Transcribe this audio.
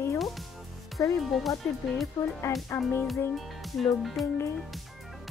हो। सभी बहुत ही beautiful and amazing look देंगे।